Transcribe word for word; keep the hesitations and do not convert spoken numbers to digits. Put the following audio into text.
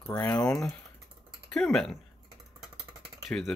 Ground cumin to the